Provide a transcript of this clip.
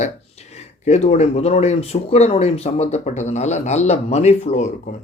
கேதுவோடையும் புதனுடையும் சுக்கிரனுடையும் சம்மந்தப்பட்டதுனால நல்ல மணி ஃப்ளோ இருக்கும்.